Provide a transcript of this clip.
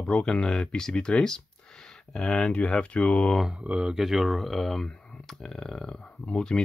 Broken PCB trace, and you have to get your multimeter.